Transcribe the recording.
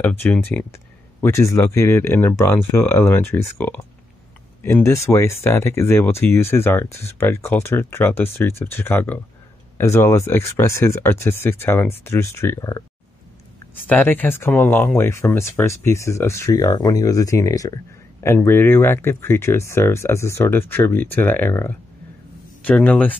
Of Juneteenth, which is located in the Bronzeville Elementary School. In this way, Static is able to use his art to spread culture throughout the streets of Chicago, as well as express his artistic talents through street art. Static has come a long way from his first pieces of street art when he was a teenager, and Radioactive Creatures serves as a sort of tribute to that era. Journalist